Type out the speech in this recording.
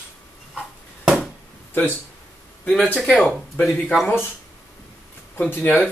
Entonces, primer chequeo, verificamos continuidad.